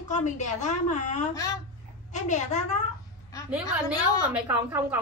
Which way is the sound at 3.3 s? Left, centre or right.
Centre.